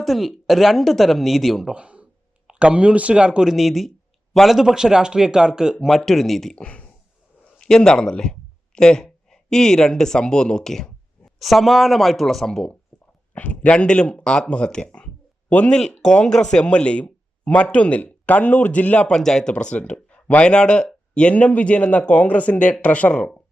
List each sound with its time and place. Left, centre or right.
0.0 s speech: centre
1.6 s speech: right
3.4 s speech: centre
6.1 s speech: centre
6.6 s speech: left
7.6 s speech: centre
11.3 s speech: centre
12.5 s speech: centre
13.3 s speech: left; by 16.6 s centre
16.6 s speech: left
19.1 s speech: centre
19.7 s speech: left